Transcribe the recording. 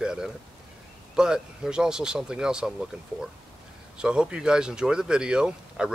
At in it. But there's also something else I'm looking for. So I hope you guys enjoy the video. I